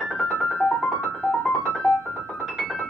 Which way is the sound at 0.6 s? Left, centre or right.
Centre.